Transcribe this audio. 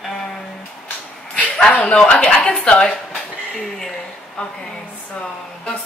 I don't know. Okay, I can start. Yeah. Okay, so.